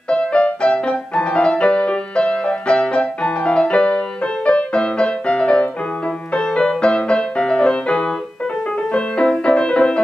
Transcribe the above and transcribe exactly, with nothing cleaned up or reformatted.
(no speech)